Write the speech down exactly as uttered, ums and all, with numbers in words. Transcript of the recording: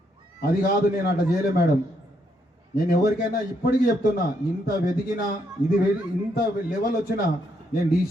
అది కాదు, నేను అట్లా చేయలే మేడం. నేను ఎవరికైనా ఇప్పటికీ చెప్తున్నా, ఇంత వెతికినా, ఇది వె- ఇంత లెవెల్ వచ్చినా నేను.